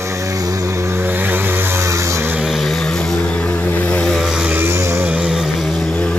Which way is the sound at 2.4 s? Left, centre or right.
Centre.